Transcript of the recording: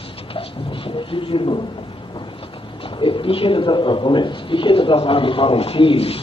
Ich hätte das, Moment, ich hätte das angefangen viel.